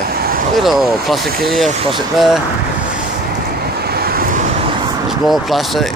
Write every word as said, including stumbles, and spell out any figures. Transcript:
Look at all plastic here, plastic there. There's more plastic.